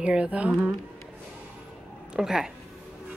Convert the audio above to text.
Here though. Mm-hmm. Okay.